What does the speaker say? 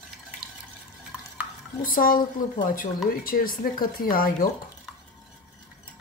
Bu sağlıklı poğaça oluyor. İçerisinde katı yağ yok.